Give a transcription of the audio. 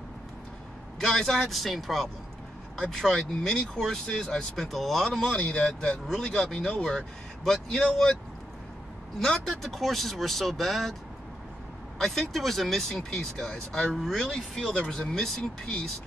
Guys, I had the same problem. I've tried many courses. I've spent a lot of money that really got me nowhere. But you know what? Not that the courses were so bad. I think there was a missing piece, guys. I really feel there was a missing piece.